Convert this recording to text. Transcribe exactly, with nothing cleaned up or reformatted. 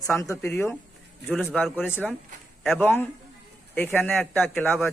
শান্তপ্রিয় জুলুস বার করেছিলাম এবং এখানে একটা ক্লাব আছে।